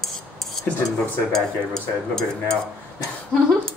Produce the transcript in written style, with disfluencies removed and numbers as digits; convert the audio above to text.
It didn't look so bad, Gabriel said. Look at it now.